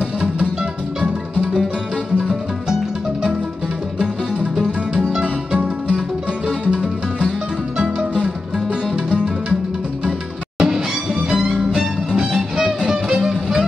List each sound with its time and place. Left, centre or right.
1.4 s music: centre
4.9 s music: centre
7.7 s music: centre
9.1 s music: centre
10.6 s music: centre